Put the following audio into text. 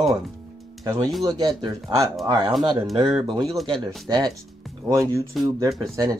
Because when you look at their, all right, I'm not a nerd, but when you look at their stats on YouTube, their percentage.